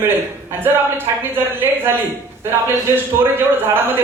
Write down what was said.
मिळेल. आणि जर आपली छाटणी जर लेट झाली तर आपल्याला जे स्टोरेज जेवढं झाडामध्ये.